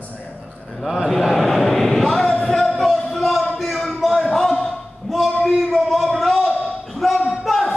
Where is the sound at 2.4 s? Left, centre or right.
Centre.